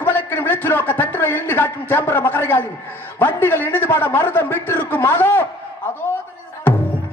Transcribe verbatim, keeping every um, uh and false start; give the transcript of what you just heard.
குவலக்கின் விழிச்சு நோக்க தட்டுரை எழுந்து காட்டும் சேம்பர மகரையாளின் வண்டிகள் இனிது பாட மருதம் வீட்டிருக்கும் அதோ அதோ.